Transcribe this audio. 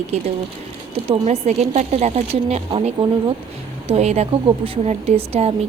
দেখিয়ে দেবো। তো তোমরা সেকেন্ড পার্টটা দেখার জন্য অনেক অনুরোধ। তো এই দেখো গোপু সোনার ড্রেসটা আমি।